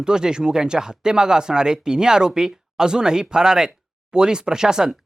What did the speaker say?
संतोष देशमुख यांच्या हत्येमागं असणारे तिन्ही आरोपी अजूनही फरार आहेत. पोलीस प्रशासन.